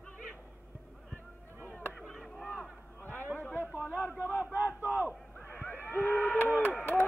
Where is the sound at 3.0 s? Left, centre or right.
Left.